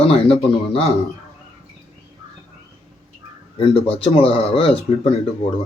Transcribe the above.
நான் என்ன பண்ணுவேன்னா, 2 பச்சை மிளகாவை ஸ்ப்ளிட் பண்ணிவிட்டு போடுவேன்.